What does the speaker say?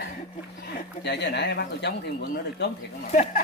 Chơi chứ nãy bắt tôi chống thêm quận nữa tôi trốn thiệt không.